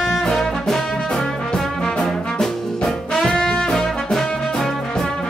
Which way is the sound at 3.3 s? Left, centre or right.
Centre.